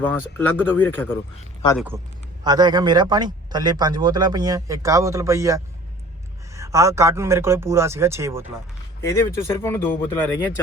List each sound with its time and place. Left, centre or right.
0.0 s speech: centre
2.4 s a man's voice: centre
9.0 s speech: centre